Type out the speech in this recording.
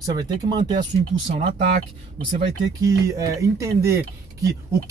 Você vai ter que manter a sua impulsão no ataque, você vai ter que entender que o